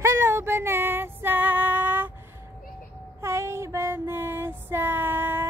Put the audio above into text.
Hello, Vanessa! Hi, Vanessa!